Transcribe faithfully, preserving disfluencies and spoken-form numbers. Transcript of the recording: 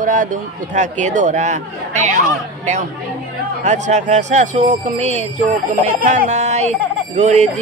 दुम उठा के दोरा ट्याव ट्याव। अच्छा खासा शोक में चौक में थानाई गोरे।